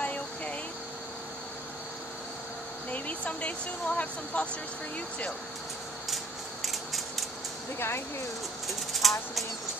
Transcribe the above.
Okay? Maybe someday soon we'll have some fosters for you too. The guy who is possibly interested.